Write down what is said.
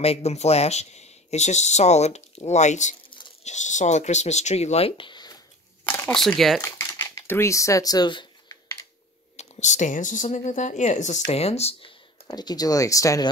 Make them flash. It's just solid light. Just a solid Christmas tree light. Also get 3 sets of stands or something like that. Yeah, it's a stands. I could just like stand it.